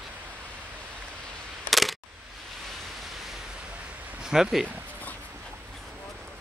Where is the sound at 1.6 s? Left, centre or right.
Centre.